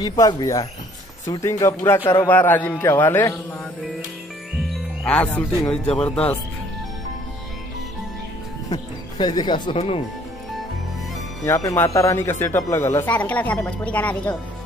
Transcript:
दीपक भैया शूटिंग का पूरा कारोबार आज इनके हवाले। आज शूटिंग हुई जबरदस्त। देखा सोनू, यहाँ पे माता रानी का सेटअप लगल है। शायद हमके लगता है यहाँ पे भोजपुरी गाना अभी जो।